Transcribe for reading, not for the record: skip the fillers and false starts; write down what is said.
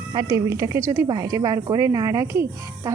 আর টেবিলটাকে যদি বাইরে বার করে না রাখি।